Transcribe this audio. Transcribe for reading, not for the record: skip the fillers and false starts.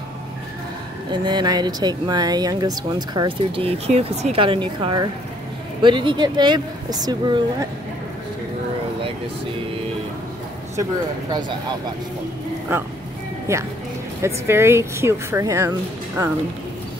And then I had to take my youngest one's car through DEQ because he got a new car. What did he get, babe? A Subaru what? Subaru Legacy. Subaru Impreza Outback Sport. Oh, yeah. It's very cute for him.